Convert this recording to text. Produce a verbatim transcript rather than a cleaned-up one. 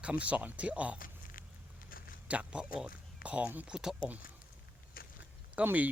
คำสอนที่ออก จากพระโอษฐ์ของพุทธองค์ ก็มี